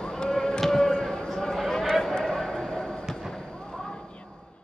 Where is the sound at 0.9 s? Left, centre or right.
Left.